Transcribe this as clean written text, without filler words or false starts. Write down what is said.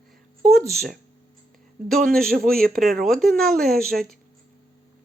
Отже, до неживої природи належать.